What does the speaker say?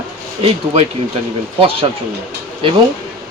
এই দুবাই ক্রিমটা নেবেন ফর্সার জন্য। এবং